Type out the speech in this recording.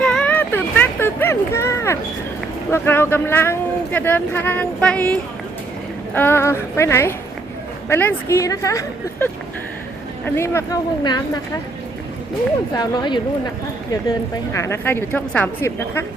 ตื่นเต้นตื่นเต้นค่ะ พวกเรากำลังจะเดินทางไป ไปไหน ไปเล่นสกีนะคะ อันนี้มาเข้าห้องน้ำนะคะ นู่นสาวน้อยอยู่นู่นนะคะ เดี๋ยวเดินไปหานะคะ อยู่ช่อง30นะคะ